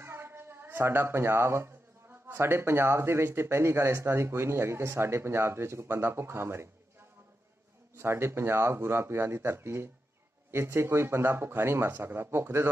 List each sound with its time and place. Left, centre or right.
0.0 s a sound: right
2.3 s speech: right
7.9 s speech: right